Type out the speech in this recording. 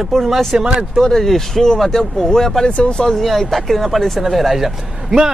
Depois de uma semana toda de chuva, tempo ruim, apareceu um solzinho aí. Tá querendo aparecer, na verdade, né? Mano,